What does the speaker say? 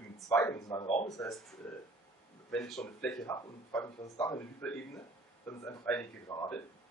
Im zweidimensionalen Raum, das heißt, wenn ich schon eine Fläche habe und frage mich, was ist da für eine Hyperebene, dann ist einfach eine Gerade.